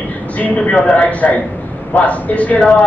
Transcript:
Seem to be on the right side. बस इसके अलावा।